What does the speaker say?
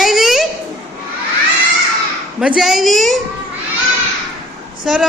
આવી? મજા આવી? સરસ.